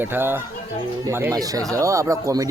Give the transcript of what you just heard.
બેઠા મારી માસી છે હો, આપણા કોમેડી.